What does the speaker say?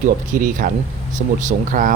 จวบคีรีขันธ์สมุทรสงคราม